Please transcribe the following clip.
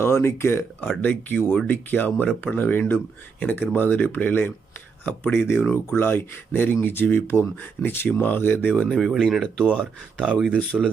தியானிக்க அடக்கி ஒடுக்கி அமர பண்ண வேண்டும். எனக்கு மாதிரி பிள்ளைகளே, அப்படி தேவனுக்குள்ளாய் நெருங்கி ஜீவிப்போம். நிச்சயமாக தேவன் நம்மை வழி நடத்துவார். தாவீது சொல்ல.